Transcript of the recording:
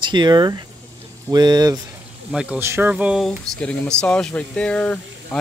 Here with Michael Shervo, who's getting a massage right there.